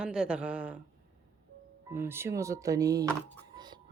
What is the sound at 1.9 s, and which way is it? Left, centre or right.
Speech, centre.